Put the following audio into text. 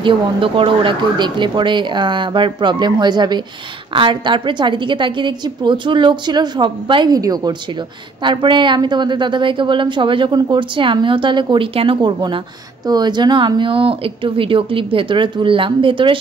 Video বন্ধ করো, ওরা কেউ দেখলে পরে আবার প্রবলেম হয়ে যাবে। আর তারপরে চারিদিকে তাকিয়ে দেখছি প্রচুর লোক ছিল, সবাই ভিডিও করছিল। তারপরে আমি তোমাদের দাদাভাইকে বললাম সবাই যখন করছে আমিও তাহলে করি, কেন করব না? তো ওই জন্য আমিও একটু ভিডিও ক্লিপ ভেতরে তুললাম। ভেতরে।